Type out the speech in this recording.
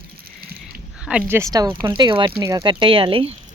Adjust అవ్వకుంటే ఇక వాటిని ఇక కట్టేయాలి.